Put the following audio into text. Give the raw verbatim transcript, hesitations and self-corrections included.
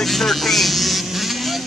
Six thirteen.